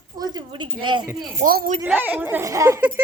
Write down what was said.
பூச்சி பிடிக்கல. ஓ மூஞ்சில பூச.